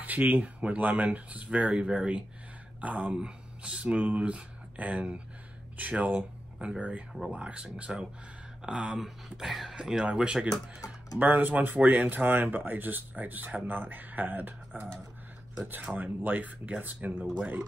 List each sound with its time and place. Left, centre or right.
0.0 s speech: right
2.8 s speech: right
3.2 s speech: right
9.0 s speech: centre
9.8 s speech: centre
11.1 s speech: right
13.6 s speech: right
16.0 s speech: right